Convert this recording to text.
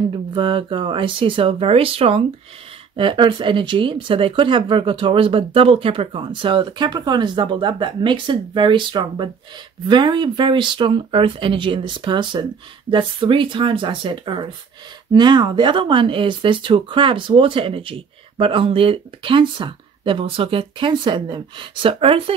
Virgo. I see. So very strong earth energy. So they could have Virgo, Taurus, but double Capricorn. So the Capricorn is doubled up. That makes it very strong, but very, very strong earth energy in this person. That's three times I said earth. Now, the other one is there's two crabs, water energy, but only Cancer. They've also got Cancer in them. So earth